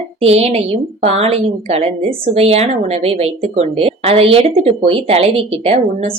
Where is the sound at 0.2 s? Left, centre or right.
Right.